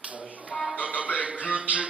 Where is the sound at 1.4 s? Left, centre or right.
Right.